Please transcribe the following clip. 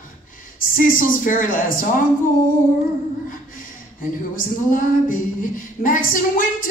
Cecil's very last encore. And who was in the lobby? Maxine Wynter.